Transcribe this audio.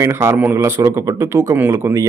ஹார்மோன்கள்லாம் சுரக்கப்பட்டு தூக்கம் உங்களுக்கு வந்து